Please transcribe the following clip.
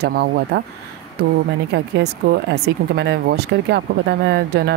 जमा हुआ था। तो मैंने क्या किया, इसको ऐसे ही, क्योंकि मैंने वॉश करके आपको पता है मैं जो है ना।